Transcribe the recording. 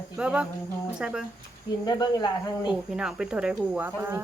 เบิ่งเบิ่ง ใส่เบิ่ง กินได้เบิ่งอีหล่าทางนี้ โอ้ พี่น้อง เป็นเท่าใดหัว ป้า